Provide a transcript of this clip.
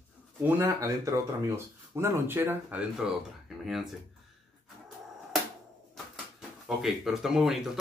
Una adentro de otra, amigos. Una lonchera adentro de otra, imagínense. Ok, pero está muy bonito.